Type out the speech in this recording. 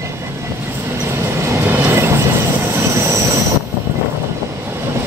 (no speech)